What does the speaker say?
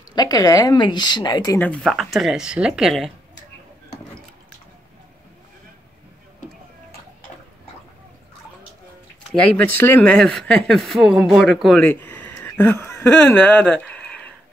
Lekker hè, met die snuit in dat water is. Lekker hè. Ja, je bent slim hè, voor een border collie. Nou,